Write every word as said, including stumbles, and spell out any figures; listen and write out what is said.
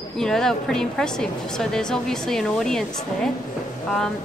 You know, they were pretty impressive. So there's obviously an audience there. Um,